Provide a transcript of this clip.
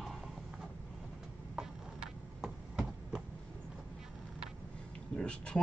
There's